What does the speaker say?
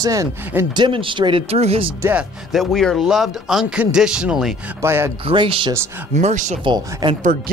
Sin and demonstrated through his death that we are loved unconditionally by a gracious, merciful, and forgiving.